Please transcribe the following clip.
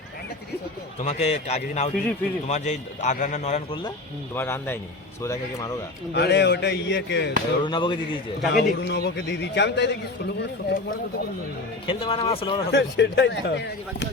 তোমাকে আগের দিন আউট, তোমার যেই 8 রান 9 রান করলে তোমার রান দেয়নি, সোজা থেকে মারোগা। আরে ওটা ইয়ে কে? অরুণাবকে দিয়ে দিয়েছে। অরুণাভকে দিয়ে দিয়েছে। আমি তাই দেখি 16 বলে 17 বলে কত করে খেলতে পারে না 16 বলে। সেটাই তো।